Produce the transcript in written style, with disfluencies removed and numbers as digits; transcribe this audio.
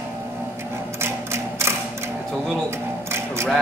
It's a little erratic.